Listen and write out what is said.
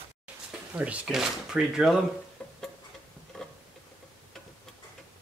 We're just going to pre-drill them.